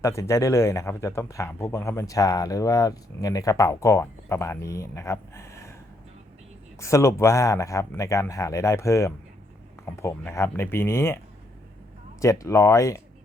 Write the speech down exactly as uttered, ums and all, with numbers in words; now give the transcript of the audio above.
ตัดสินใจได้เลยนะครับ จะต้องถามผู้บังคับบัญชาหรือว่าเงินในกระเป๋าก่อนประมาณนี้นะครับ สรุปว่านะครับในการหารายได้เพิ่ม ของผมนะครับ ในปีนี้ เจ็ดร้อย